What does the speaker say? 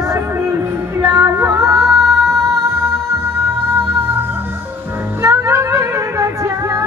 心里，让我拥有一个家。